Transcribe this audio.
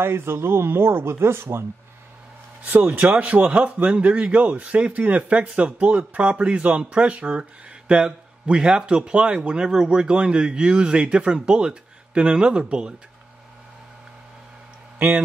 A little more with this one. So Joshua Huffman, there you go. Safety and effects of bullet properties on pressure that we have to apply whenever we're going to use a different bullet than another bullet. And